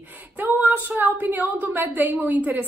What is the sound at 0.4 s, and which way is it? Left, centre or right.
A woman's voice, right.